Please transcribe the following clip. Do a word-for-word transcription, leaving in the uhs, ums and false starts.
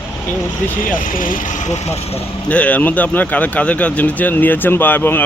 এই উদ্দেশ্যেই আজকে এই রোড মার্চ করা। এর মধ্যে আপনারা কাদের কাদের কাছে নিয়েছেন নিয়েছেন বা এবং।